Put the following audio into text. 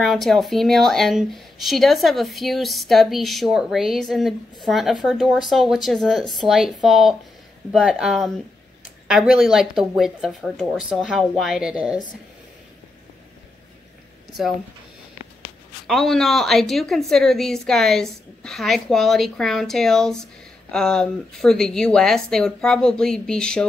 Crowntail female, and she does have a few stubby short rays in the front of her dorsal, which is a slight fault, but I really like the width of her dorsal, how wide it is. So all in all, I do consider these guys high quality crowntails. For the US, they would probably be show